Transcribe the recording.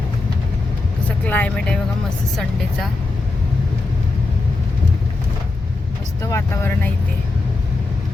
कसं क्लायमेट आहे बघा मस्त संडेचा, मस्त वातावरण आहे इथे.